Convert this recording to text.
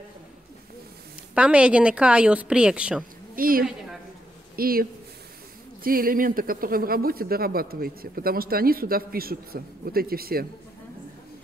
Pamēģini kāju uz priekšu. И те элементы, которые в работе, дорабатываете, потому что они сюда впишутся, вот эти все.